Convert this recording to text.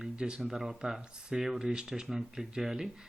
Click చేసిన తర్వాత save registration అని క్లిక్ చేయాలి.